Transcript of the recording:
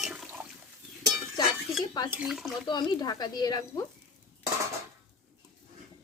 4 থেকে 5 মিনিট মতো আমি ঢাকা দিয়ে রাখবো।